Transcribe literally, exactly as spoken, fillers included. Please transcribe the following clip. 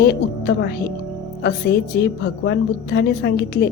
उत्तम आहे, असे जे भगवान बुद्धाने सांगितले.